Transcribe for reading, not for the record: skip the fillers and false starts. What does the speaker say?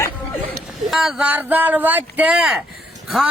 যার যার বাইতে।